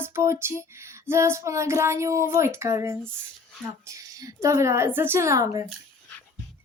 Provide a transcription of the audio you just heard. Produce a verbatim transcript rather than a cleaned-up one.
Po, odci- zaraz po nagraniu Wojtka, więc no. Dobra, zaczynamy.